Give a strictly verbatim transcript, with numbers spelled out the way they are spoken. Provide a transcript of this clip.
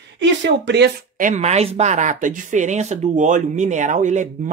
E seu preço é mais barato. A diferença do óleo mineral, ele é